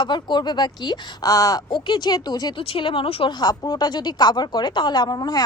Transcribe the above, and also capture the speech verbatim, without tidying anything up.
Cover করবে বা কি, ওকে যেহেতু যেহেতু ছেলে মানুষ, ওর পুরোটা যদি কাভার করে তাহলে আমার মনে হয়।